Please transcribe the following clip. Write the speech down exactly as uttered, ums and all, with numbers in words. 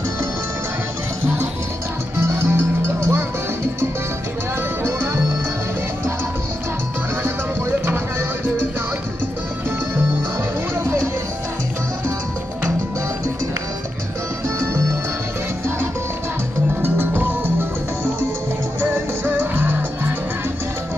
Bueno, Juan, dime, Ale, ¿cómo va? Parece que estamos cogiendo la calle hoy de verdad, ¿oíste? Seguro que yes. ¿Qué dice?